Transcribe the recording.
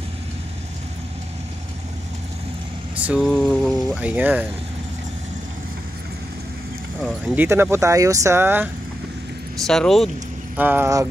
So, ayan. Oh, andito na po tayo sa road.